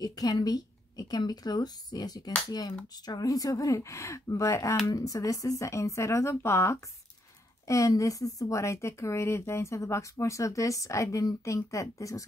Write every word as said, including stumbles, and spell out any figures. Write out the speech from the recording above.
It can be. It can be closed. Yes, you can see I am struggling to open it. But um, so this is the inside of the box. And this is what I decorated the inside of the box for. So this, I didn't think that this was